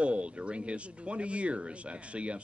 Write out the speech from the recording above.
During his 20 years at CFC.